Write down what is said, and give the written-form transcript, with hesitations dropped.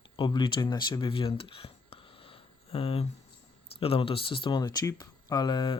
obliczeń na siebie wziętych. Wiadomo, to jest system on a chip, ale